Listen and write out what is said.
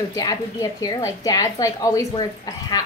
Dad would be up here. Like, Dad's like always wears a hat.